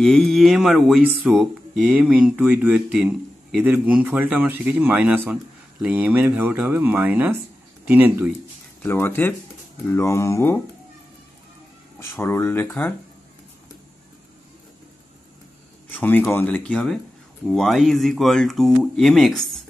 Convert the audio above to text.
এই M R ওই slope M into এই 2-এর 3, এদের গুণফলটা আমরা শিখেছি -1। তাহলে এম এর ভ্যালুটা হবে -3-এর 2। তাহলে অতএব লম্ব সরলরেখার সমীকরণ তাহলে কি হবে? Y is equal to m x।